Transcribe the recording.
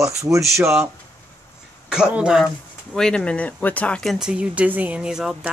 Lux Woodshop, Cutworm. Hold on. Wait a minute. We're talking to you, Dizzy, and he's all